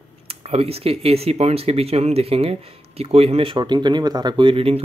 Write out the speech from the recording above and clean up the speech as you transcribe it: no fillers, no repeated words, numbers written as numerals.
अब इसके AC points के बीच में हम देखेंगे कि कोई हमें शॉर्टिंग तो नहीं बता रहा, कोई रीडिंग तो।